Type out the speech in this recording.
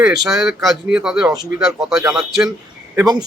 এসআইয়ের কাজ নিয়ে তাদের অসুবিধার কথা জানাচ্ছেন এবং।